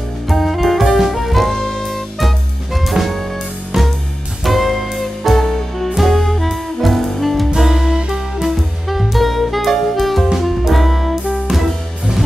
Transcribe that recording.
(no speech)